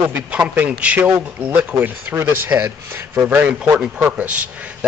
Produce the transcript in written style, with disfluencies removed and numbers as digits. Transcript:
We'll be pumping chilled liquid through this head for a very important purpose.